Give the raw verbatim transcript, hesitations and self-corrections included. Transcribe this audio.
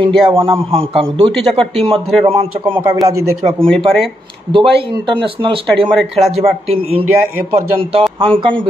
India ବନାମ Hong Kong ଦୁଇଟି ଯାକ ଟିମ୍ ମଧ୍ୟରେ ରୋମାଞ୍ଚକ ମୁକାବିଲା ଆଜି ଦେଖିବାକୁ ମିଳିପାରେ। ଦୁବାଇ ଇଣ୍ଟରନ୍ୟାସନାଲ ଷ୍ଟାଡିୟମରେ ଖେଳାଯିବା ଟିମ୍ ଇଣ୍ଡିଆ ଏପର୍ଯ୍ୟନ୍ତ ହଂକଂ।